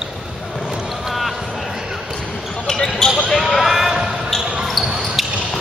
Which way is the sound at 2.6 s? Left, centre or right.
Centre.